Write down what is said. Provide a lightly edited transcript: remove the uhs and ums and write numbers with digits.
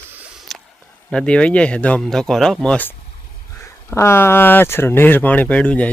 નદી વહી જાય છે ધમ ધકોર હો, મસ્ત. આ છરું નીર પાણી પડ્યું જાય.